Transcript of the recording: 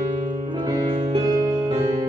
(no speech)